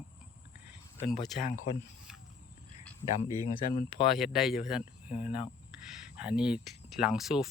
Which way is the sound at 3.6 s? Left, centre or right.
Left.